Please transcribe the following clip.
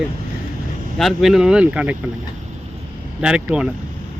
யாருக்கு வேணும்னாலும் எனக்கு கான்டாக்ட் பண்ணுங்கள். Direct owner.